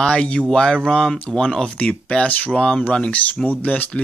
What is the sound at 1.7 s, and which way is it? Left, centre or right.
Speech, left.